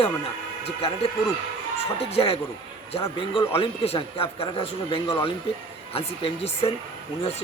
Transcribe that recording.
হবে না যে ক্যারাটে করুক, সঠিক জায়গায় করুক। যারা Bengal অলিম্পিকেশন, karate association Bengal Olympic, Hansi Premjit Sen, উনি হচ্ছে।